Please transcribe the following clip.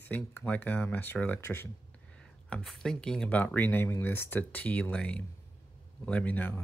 Think like a master electrician. I'm thinking about renaming this to TLAME. Let me know.